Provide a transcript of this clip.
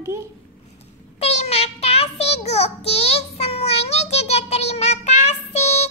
Terima kasih, Guki. Semuanya juga terima kasih.